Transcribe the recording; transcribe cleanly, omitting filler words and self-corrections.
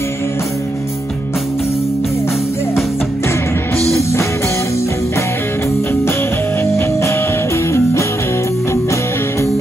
Yeah.